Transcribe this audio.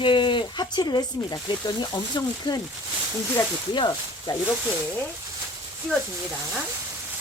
합체를 했습니다. 그랬더니 엄청 큰 봉지가 됐고요. 자, 이렇게 끼워줍니다.